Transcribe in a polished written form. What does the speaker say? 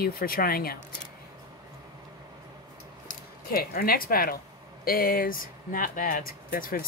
You for trying out. Okay, our next battle is not that. That's for the